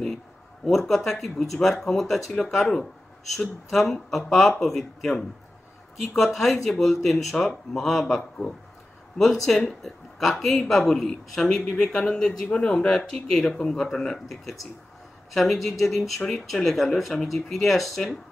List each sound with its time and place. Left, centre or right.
0.7 s speech: centre
9.2 s speech: centre